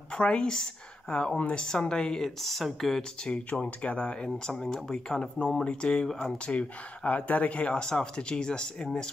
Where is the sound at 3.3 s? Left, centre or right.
Left.